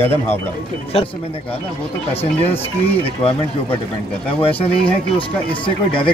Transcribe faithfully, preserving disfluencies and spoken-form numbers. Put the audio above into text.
Howrah. जैसे मैंने कहा ना, वो तो पैसेंजर्स की रिक्वायरमेंट के ऊपर डिपेंड करता है। वो ऐसा नहीं है कि उसका इससे कोई डायरेक्ट।